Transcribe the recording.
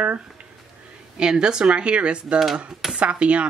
And this one right here is the Saffiano.